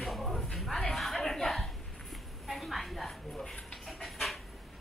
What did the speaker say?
买来买不起啊，啥你买的？